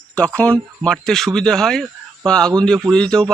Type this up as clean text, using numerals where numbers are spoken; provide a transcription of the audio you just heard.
তখন মারতে সুবিধে হয় বা আগুন দিয়ে পুড়িয়ে দিতেও।